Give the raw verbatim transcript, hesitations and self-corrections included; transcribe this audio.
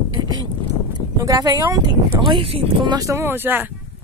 Eu gravei ontem. Olha, gente, como nós estamos longe já.